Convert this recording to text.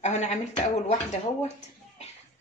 اهو أنا عملت أول واحدة اهوت.